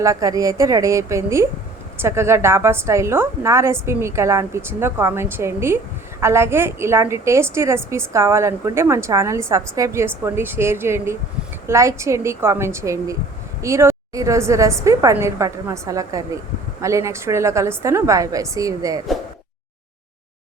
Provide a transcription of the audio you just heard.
Curry అయితే ready అయిపోయింది చక్కగా డాబా స్టైల్లో. నా రెసిపీ మీకు ఎలా అనిపించిందో కామెంట్ చేయండి. అలాగే ఇలాంటి టేస్టీ రెసిపీస్ కావాలనుకుంటే మన ఛానల్ని సబ్స్క్రైబ్ చేసుకోండి, షేర్ చేయండి, లైక్ చేయండి, కామెంట్ చేయండి. ఈరోజు recipe paneer butter masala curry. మళ్ళీ నెక్స్ట్ వీడియోలో కలుస్తాను. Bye bye, see you there.